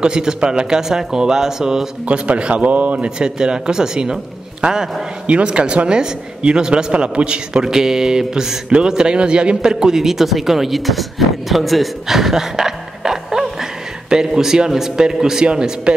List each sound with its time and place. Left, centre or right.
0.0 s speech: centre
2.0 s speech: right